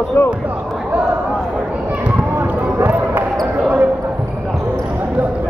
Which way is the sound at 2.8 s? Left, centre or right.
Right.